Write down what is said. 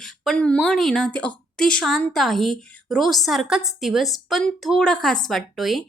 पण मन आहे ना ते अगदी शांत आहे. रोज सारखाच दिवस, पण थोडा खास वाटतोय.